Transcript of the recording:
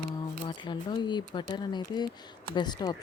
వాటిలలో ఈ బటర్ అనేది బెస్ట్ ఆప్షన్.